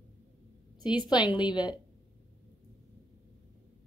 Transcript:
So he's playing Leave It.